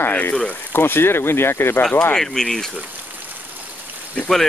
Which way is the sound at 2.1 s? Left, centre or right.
Centre.